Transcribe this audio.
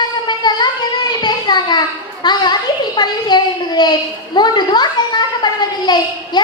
என்றெல்லாம் எதிரில் பேசினாங்க. நாங்கள் ஹதீஸை பதிவு செய்ய விரும்புகிறேன். 3 துவாக்கள் மறக்கப்படுவதில்லை.